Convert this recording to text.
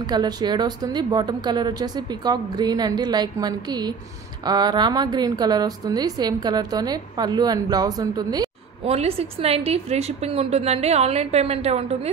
Colour shade వస్తుంది. Bottom colour వచ్చేసి peacock green అండి. లైక్ మనకి రామా గ్రీన్ కలర్ వస్తుంది. సేమ్ కలర్తోనే పళ్ళు అండ్ బ్లౌజ్ ఉంటుంది. Only 690 free shipping ఉంటుందండి. ఆన్లైన్ పేమెంటే ఉంటుంది.